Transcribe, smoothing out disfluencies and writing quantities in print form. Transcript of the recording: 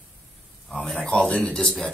And I called in the dispatch.